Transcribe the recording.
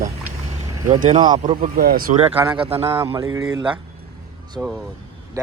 ಇವತ್ತೇನೋ ಅಪರೂಪಕ್ಕೆ ಸೂರ್ಯ ಕಾಣಕತ್ತಾನ, ಮಳೆ ಗಿಳಿ ಇಲ್ಲ. ಸೊ.